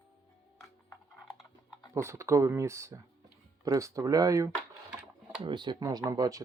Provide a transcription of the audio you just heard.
Посадкове місце приставляю. Ось, як можна бачити.